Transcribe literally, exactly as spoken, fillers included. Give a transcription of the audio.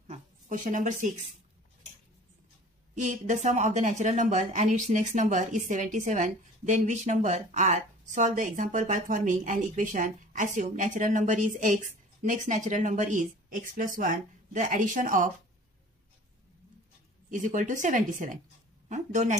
Question number six. If the sum of the natural number and its next number is seventy-seven, then which number are? Solve the example by forming an equation. Assume natural number is x, next natural number is x plus one. The addition of is equal to seventy-seven. दोन.